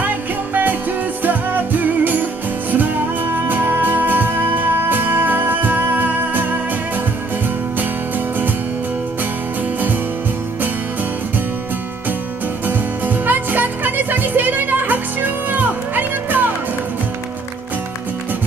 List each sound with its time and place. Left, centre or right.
1.2 s music: right
3.3 s music: right
12.6 s music: right